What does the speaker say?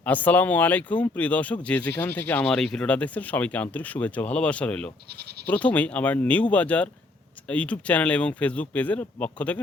আসসালামু আলাইকুম প্রিয় দর্শক, যে যেখান থেকে আমার এই ভিডিওটা দেখছেন সবাইকে আন্তরিক শুভেচ্ছা ভালোবাসা রইল। প্রথমেই আমার নিউ বাজার ইউটিউব চ্যানেল এবং ফেসবুক পেজের পক্ষ থেকে।